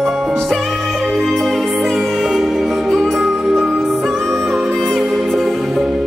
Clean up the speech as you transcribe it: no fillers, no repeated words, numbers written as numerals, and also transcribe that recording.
J'ai laissé mon enfance en été.